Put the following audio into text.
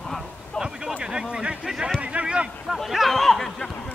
Now we go again. 18, 18, 18, 18.